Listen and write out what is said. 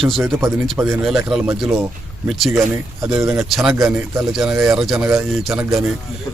అయితే 10 నుంచి 15 వేల ఎకరాల మధ్యలో మిర్చి కానీ, అదేవిధంగా శనగ కానీ, తెల్ల శనగ, ఎర్ర శనగ, ఈ శనగ కానీ.